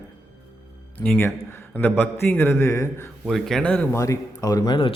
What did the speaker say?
நீங்கள் அந்த பக்திங்கிறது ஒரு கிணறு மாதிரி அவர் மேலே.